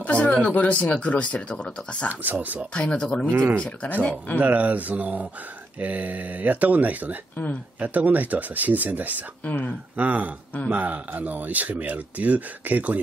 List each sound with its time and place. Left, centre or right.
0.0 s a sound: centre
0.5 s speech: left
2.0 s speech: right
2.7 s speech: centre
3.3 s speech: right
3.5 s speech: centre
4.4 s speech: right
9.4 s speech: left
9.9 s speech: right